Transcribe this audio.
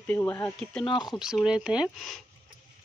पे हुआ है, कितना खूबसूरत है।